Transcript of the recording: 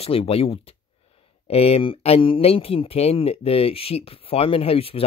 Wild. In 1910, the sheep farming house was